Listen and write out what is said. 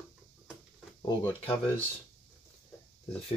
All got covers. There's a